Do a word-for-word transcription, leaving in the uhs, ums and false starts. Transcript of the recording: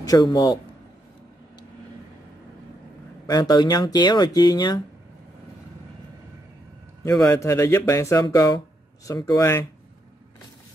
Trừ một. Bạn tự nhân chéo rồi chia nhé. Như vậy thầy đã giúp bạn xong câu xong câu A.